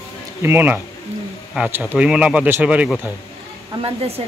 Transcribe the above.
ইমোনা। আচ্ছা, তো ইমোনা আবার দেশের বাড়ি কোথায়? আমার দেশের।